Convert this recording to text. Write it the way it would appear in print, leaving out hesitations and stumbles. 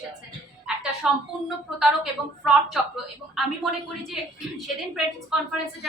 এসেছে একটা সম্পূর্ণ প্রতারক এবং ফ্রড চক্র। এবং আমি মনে করি যে সেদিন প্রেস কনফারেন্সে।